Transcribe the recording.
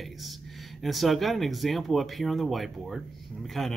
And so I've got an example up here on the whiteboard. Let me kind